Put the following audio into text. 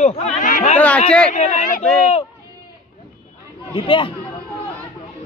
चल, अक्षय. दिप्या.